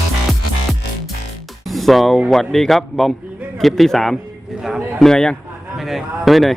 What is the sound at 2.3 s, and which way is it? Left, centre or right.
Speech, centre.